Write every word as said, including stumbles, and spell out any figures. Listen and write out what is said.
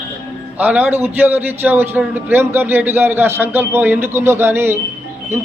ఆనాడు ఉద్యోగ రీత్యా వచ్చినటువంటి ప్రేమ్కర్ రెడ్డి గారికి ఆ సంకల్పం ఎందుకుందో కానీ.